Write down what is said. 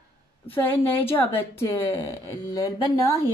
فإن إجابة البناء هي.